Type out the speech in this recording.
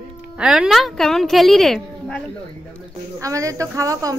আর না কেমন খেলি রে? আমাদের তো খাওয়া কম।